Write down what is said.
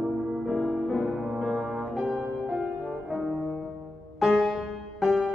(no speech)